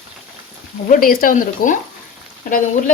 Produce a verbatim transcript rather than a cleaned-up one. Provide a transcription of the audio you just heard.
அவ்வளோ டேஸ்ட்டாக வந்துருக்கும். பட் அது உருளை.